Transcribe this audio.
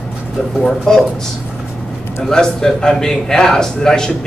the four quotes. Unless that I'm being asked that I should